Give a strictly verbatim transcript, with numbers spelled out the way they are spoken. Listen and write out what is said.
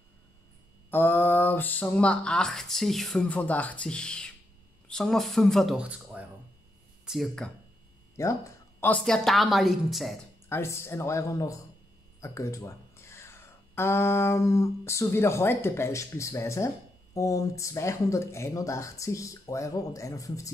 Äh, sagen wir achtzig, fünfundachtzig, sagen wir fünfundachtzig Euro, circa. Ja? Aus der damaligen Zeit, als ein Euro noch ein Geld war. Ähm, so wie der heute beispielsweise um zweihunderteinundachtzig Euro und einundfünfzig.